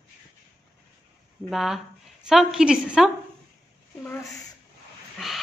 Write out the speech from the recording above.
বা, চাওঁ কি দিছে, চাওঁ। মাছ।